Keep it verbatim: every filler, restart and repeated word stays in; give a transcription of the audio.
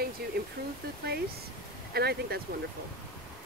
To improve the place, and I think that's wonderful.